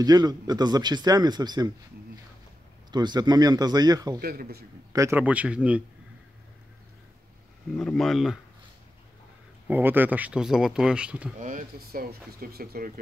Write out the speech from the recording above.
Неделю. Это с запчастями совсем. То есть от момента заехал. 5 рабочих дней. 5 рабочих дней. Нормально. О, вот это что, золотое что-то? А это саушки 152.